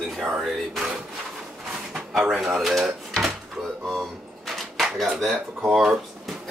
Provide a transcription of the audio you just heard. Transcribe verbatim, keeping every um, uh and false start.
In here already, but I ran out of that. But um, I got that for carbs.